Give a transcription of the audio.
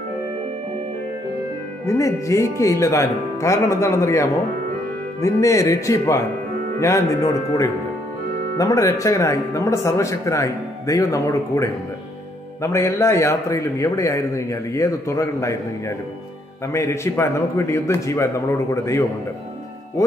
നിന്നെ ജയിക്കയില്ല താനും. കാരണം എന്താണെന്നറിയാമോ? നിന്നെ രക്ഷിപ്പാൻ ഞാൻ നിന്നോട് കൂടെയുണ്ട്. നമ്മുടെ രക്ഷകനായി, നമ്മുടെ സർവശക്തനായി ദൈവം നമ്മോട് കൂടെയുണ്ട്. നമ്മുടെ എല്ലാ യാത്രയിലും എവിടെയായിരുന്നു കഴിഞ്ഞാലും, ഏത് തുറകളിലായിരുന്നു കഴിഞ്ഞാലും നമ്മെ രക്ഷിപ്പാൻ, നമുക്ക് വേണ്ടി യുദ്ധം ചെയ്യുവാൻ നമ്മളോട് കൂടെ ദൈവമുണ്ട്.